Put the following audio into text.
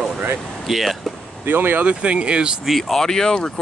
Right? Yeah. The only other thing is the audio.